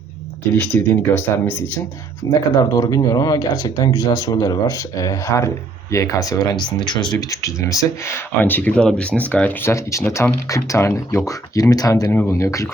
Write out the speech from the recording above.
Geliştirdiğini göstermesi için. Ne kadar doğru bilmiyorum ama gerçekten güzel soruları var. Her YKS öğrencisinde çözdüğü bir Türkçe denemesi aynı şekilde alabilirsiniz. Gayet güzel. İçinde tam 40 tane yok, 20 tane deneme bulunuyor. 40.